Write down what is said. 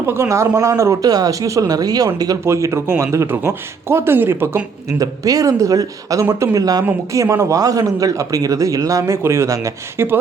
பக்கம் நார்மலான route as usual நிறைய வண்டிகள் போய்கிட்டு இருக்கும், வந்துக்கிட்டு இருக்கும். கோத்தகிரி பக்கம் இந்த பேருந்துகள், அது மட்டும் இல்லாமல் முக்கியமான வாகனங்கள் அப்படிங்கிறது எல்லாமே குறைவு தாங்க. இப்போ.